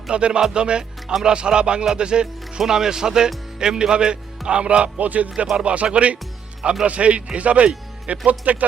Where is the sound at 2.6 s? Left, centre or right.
Centre.